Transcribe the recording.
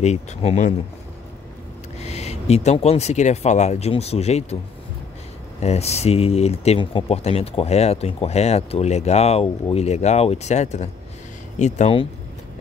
Direito romano. Então, quando se queria falar de um sujeito, se ele teve um comportamento correto, incorreto, legal ou ilegal, etc. Então,